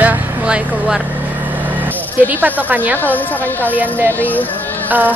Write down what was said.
Udah mulai keluar. Jadi patokannya kalau misalkan kalian dari